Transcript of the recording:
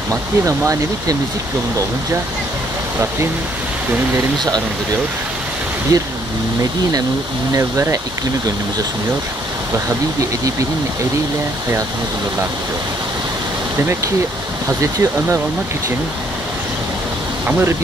Maddi ve manevi temizlik yolunda olunca Rabbim gönüllerimizi arındırıyor, bir Medine Münevvere iklimi gönlümüze sunuyor ve Habibi Edibi'nin eliyle hayatımızı nurlandırıyor. Demek ki Hazreti Ömer olmak için Amr.